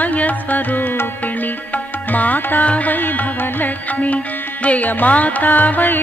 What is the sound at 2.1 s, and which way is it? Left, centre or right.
Music, left.